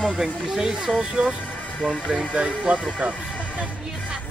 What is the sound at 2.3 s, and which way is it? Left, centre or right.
Speech, right.